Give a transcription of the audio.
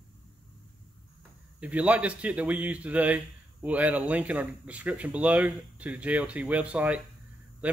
If you like this kit that we use today, we'll add a link in our description below to the JLT website. They